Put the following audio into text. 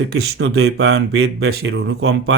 Shrikrishna Dvaipayana বেদব্যাসের অনুকম্পায়।